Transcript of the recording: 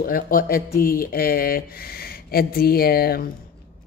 At the.